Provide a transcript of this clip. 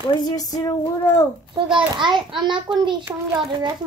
Where's your Sudowoodo? So guys, I'm not going to be showing y'all the rest of